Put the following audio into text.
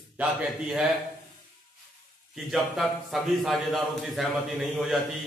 क्या कहती है कि जब तक सभी साझेदारों की सहमति नहीं हो जाती।